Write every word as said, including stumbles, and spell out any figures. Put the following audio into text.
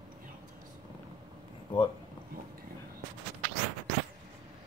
What?